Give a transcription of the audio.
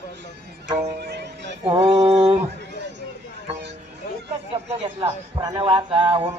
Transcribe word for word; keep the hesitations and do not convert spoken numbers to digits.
ओम. एकच शब्द घेतला प्रणवाचा. ओम.